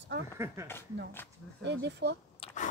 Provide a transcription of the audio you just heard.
Hein? Non. Et des fois.